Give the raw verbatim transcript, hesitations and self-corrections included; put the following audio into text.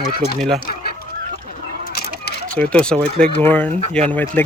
Itlog nila. So ito sa white leghorn, yan, white.